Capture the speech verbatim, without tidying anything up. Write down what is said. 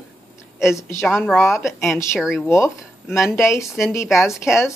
Is Jean Robb and Sherry Wolf. Monday, Cindy Vasquez.